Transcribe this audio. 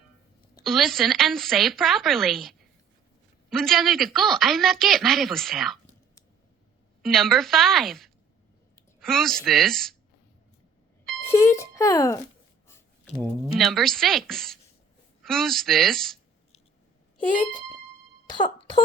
Listen and say properly. 문장을 듣고 알맞게 말해보세요. Number 5. Who's this? She's her. Number 6. Who's this? He's